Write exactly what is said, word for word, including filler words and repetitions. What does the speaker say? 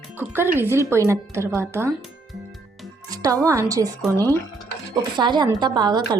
Cooker whistle పోయిన తర్వాత stove on చేసుకొని ఒకసారి అంతా బాగా కలుపు.